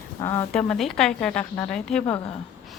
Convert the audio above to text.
त्यामध्ये काय काय टाकणार आहेत हे बघा.